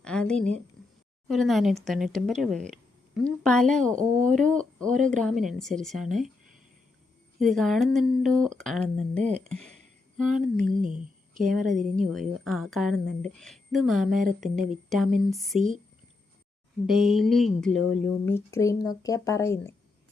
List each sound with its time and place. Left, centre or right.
0.0 s a woman's voice: centre
7.3 s speech: centre
10.8 s speech: right
11.3 s speech: centre
15.5 s speech: right
16.8 s speech: centre